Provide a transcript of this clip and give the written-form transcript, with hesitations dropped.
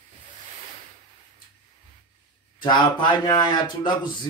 Tapanyaya toda kuziva.